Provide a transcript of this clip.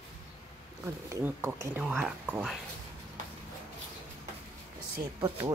Gunting ko kinuha ko. Kasi putol.